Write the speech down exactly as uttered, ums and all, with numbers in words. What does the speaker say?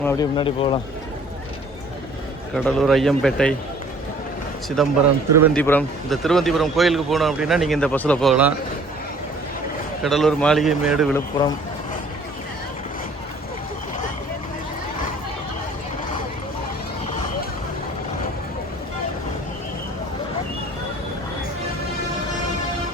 அப்படியே முன்னாடி போகலாம். கடலூர், ஐயம்பேட்டை, சிதம்பரம், திருவந்திபுரம். இந்த திருவந்திபுரம் கோயிலுக்கு போகணும் அப்படின்னா நீங்கள் இந்த பஸ்ஸில் போகலாம். கடலூர், மாளிகை மேடு, விழுப்புரம்.